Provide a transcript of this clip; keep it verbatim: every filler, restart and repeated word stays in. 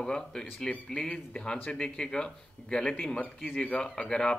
होगा, तो इसलिए प्लीज़ ध्यान से देखिएगा, गलती मत कीजिएगा। अगर आप।